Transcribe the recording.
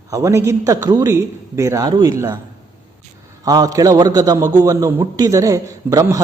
ಅವನಿಗಿಂತ ಕ್ರೂರಿ ಬೇರಾರೂ ಇಲ್ಲ. ಆ ಕೆಳವರ್ಗದ ಮಗುವನ್ನು ಮುಟ್ಟಿದರೆ ಬ್ರಹ್ಮ.